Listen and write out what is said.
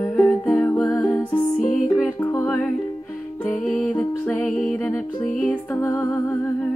Heard there was a secret chord David played and it pleased the Lord.